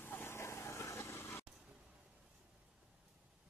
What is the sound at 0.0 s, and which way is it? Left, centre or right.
Vehicle, left.